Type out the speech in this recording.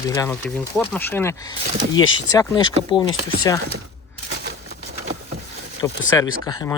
Глянути VIN-код машини. Є ще ця книжка повністю вся. Тобто сервіска. Я маю.